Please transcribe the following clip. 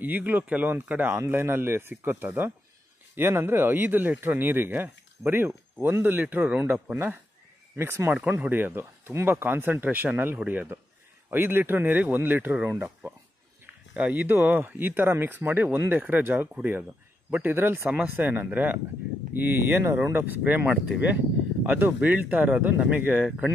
ಈಗಲೂ ಕೆಲವೊಂದು ಕಡೆ ಆನ್ಲೈನಲ್ಲಿ ಸಿಕ್ಕುತ್ತದು. ಏನಂದರೆ 5 ಲೀಟ್ರ್ ನೀರಿಗೆ ಬರೀ 1 ಲೀಟ್ರ್ ರೌಂಡಪ್ಪನ್ನು ಮಿಕ್ಸ್ ಮಾಡ್ಕೊಂಡು ಹೊಡೆಯೋದು, ತುಂಬ ಕಾನ್ಸಂಟ್ರೇಷನಲ್ಲಿ ಹೊಡೆಯೋದು. 5 ಲೀಟ್ರ್ ನೀರಿಗೆ 1 ಲೀಟ್ರ್ ರೌಂಡಪ್ಪು, ಇದು ಈ ಥರ ಮಿಕ್ಸ್ ಮಾಡಿ 1 ಎಕರೆ ಜಾಗಕ್ಕೆ ಹೊಡೆಯೋದು. ಬಟ್ ಇದರಲ್ಲಿ ಸಮಸ್ಯೆ ಏನಂದರೆ, ಈ ಏನು ರೌಂಡಪ್ ಸ್ಪ್ರೇ ಮಾಡ್ತೀವಿ ಅದು ಬೀಳ್ತಾ ಇರೋದು ನಮಗೆ ಕಣ್ಣಿಗೆ.